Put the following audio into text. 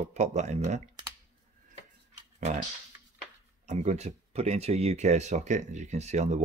I'll pop that in there. Right, I'm going to put it into a UK socket, as you can see on the